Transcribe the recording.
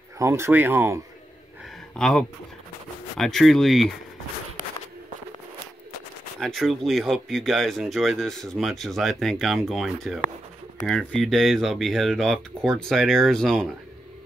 Home sweet home. I truly hope you guys enjoy this as much as I think I'm going to. Here in a few days, I'll be headed off to Quartzsite, Arizona.